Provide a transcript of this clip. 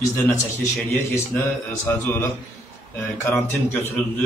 Biz də nə çəkiliş eləyək, heç nə, sadəcə olaraq karantin götürüldü.